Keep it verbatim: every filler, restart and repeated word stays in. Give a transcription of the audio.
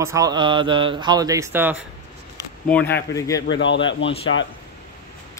Uh, the holiday stuff. More than happy to get rid of all that one shot.